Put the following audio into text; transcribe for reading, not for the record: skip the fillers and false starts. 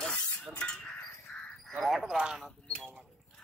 బాగుంటుంది రా నాన్న, దుమ్ము.